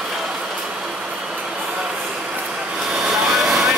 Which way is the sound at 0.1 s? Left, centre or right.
Centre.